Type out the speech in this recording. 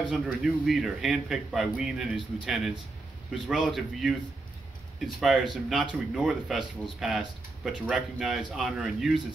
Under a new leader, handpicked by Wein and his lieutenants, whose relative youth inspires him not to ignore the festival's past, but to recognize, honor, and use its